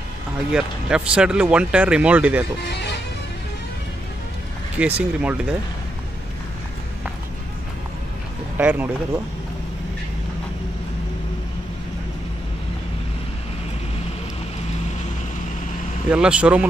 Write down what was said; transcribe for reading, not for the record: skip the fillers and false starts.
ಹಾಗೆ ಲೆಫ್ಟ್ ಸೈಡಲ್ಲಿ one tyre remould ಇದೆ, ಅದು ಕೇಸಿಂಗ್ ರಿಮೋಲ್ಡ್ ಇದೆ. ಟೈರ್ ನೋಡಿ ಇದ್ರದ್ದು. ಇದೆಲ್ಲ ಶೋರೂಮಲ್ಲಿ.